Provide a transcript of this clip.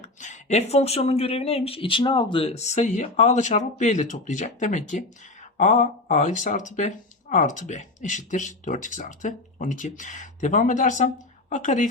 F fonksiyonunun görevi neymiş? İçine aldığı sayıyı A ile çarpıp B ile toplayacak. Demek ki A, AX artı B artı B eşittir 4x artı 12. Devam edersem A kare.